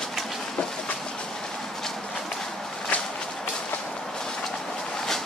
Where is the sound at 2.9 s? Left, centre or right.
Left.